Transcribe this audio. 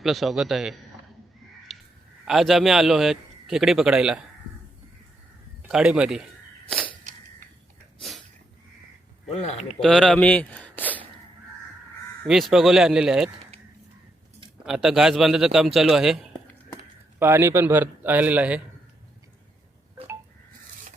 आपलं स्वागत आहे. आज आम्ही आलो आहे खेकडी पकडायला खाडीमध्ये. बोल ना आम्ही. तर आम्ही 20 पगोले आणलेले आहेत. आता घास बांधायचं काम चालू आहे. पाणी पण भर आलेलं आहे.